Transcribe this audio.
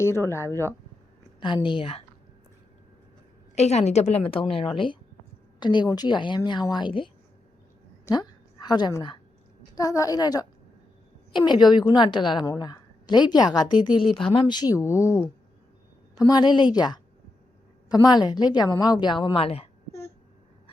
အေးလို့လာပြီးတော့လာနေတာအိတ်ကနေတက်ပလက်မသုံးနဲ့တော့လေတနေ့ကုန်ကြည့်တာရမ်းများသွားပြီလေနော်ဟုတ်တယ်မလားဒါတော့အိတ်လိုက်တော့အိတ်မဲ့ပြောပြီးခုနတက်လာတာမဟုတ်လားလိပ်ပြကသေးသေးလေးဘာမှမရှိဘူးဘာမှလဲလိပ်ပြဘာမှလဲလိပ်ပြမမဟုတ်ပြအောင်ဘာမှလဲ။